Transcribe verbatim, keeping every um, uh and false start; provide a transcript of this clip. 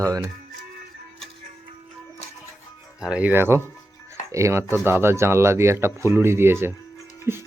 হবে না। আর এই দেখো, এইমাত্র দাদা জানলা দিয়ে একটা ফুলুরি দিয়েছে।